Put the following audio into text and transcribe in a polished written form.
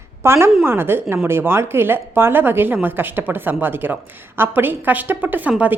பணமானது நம்முடைய வாழ்க்கையில் பல வகையில் நம்ம கஷ்டப்பட்டு சம்பாதிக்கிறோம். அப்படி கஷ்டப்பட்டு சம்பாதிக்க.